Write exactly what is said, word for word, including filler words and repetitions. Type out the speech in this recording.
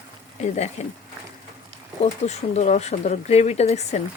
এই দেখেন কত সুন্দর অসাধারণ গ্রেভিটা দেখছেন।